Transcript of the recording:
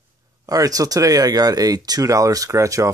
Alright, so today I got a $2 scratch off.